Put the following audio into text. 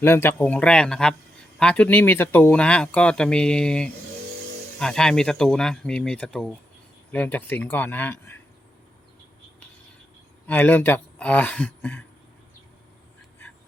เริ่มจากองค์แรกนะครับ พระชุดนี้มีศัตรูนะฮะ ก็จะมี ใช่มีศัตรูนะ มีศัตรู เริ่มจากสิงห์ก่อนนะฮะ เริ่มจาก